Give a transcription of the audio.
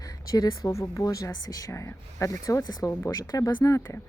Через Слово Боже освіщає. А для цього це Слово Боже треба знати.